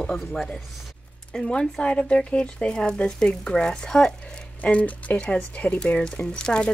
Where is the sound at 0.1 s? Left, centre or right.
Centre.